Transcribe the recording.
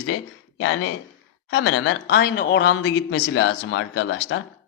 Yani hemen hemen aynı oranda gitmesi lazım arkadaşlar.